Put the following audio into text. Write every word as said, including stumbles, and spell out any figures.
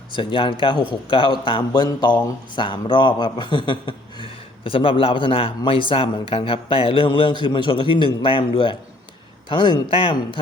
สัญญาณ เก้าหกหกเก้า ตามเบิ้ลตอง สาม รอบครับ แต่สำหรับลาวพัฒนาไม่ทราบเหมือนกันครับ แต่เรื่องเรื่องคือมันชนกันที่ หนึ่ง แต้มด้วย ทั้ง หนึ่ง แต้ม